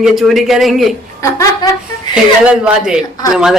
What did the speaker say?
चोरी करेंगे, हे गलत बात आहे. माझा.